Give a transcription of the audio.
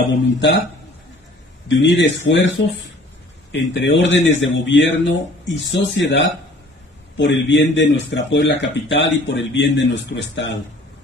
Voluntad de unir esfuerzos entre órdenes de gobierno y sociedad por el bien de nuestra Puebla capital y por el bien de nuestro estado.